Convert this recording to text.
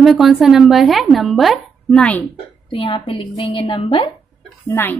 में कौन सा नंबर है? नंबर 9। तो यहाँ पे लिख देंगे नंबर 9।